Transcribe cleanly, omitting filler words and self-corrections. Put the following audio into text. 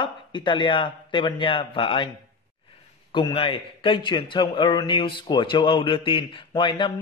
Italia, Tây Ban Nha và Anh. Cùng ngày, kênh truyền thông Euronews của châu Âu đưa tin, ngoài 5